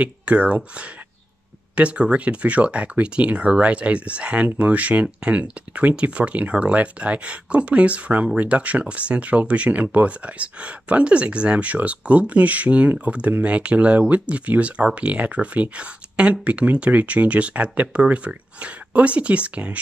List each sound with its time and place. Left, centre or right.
0.0 s speech: right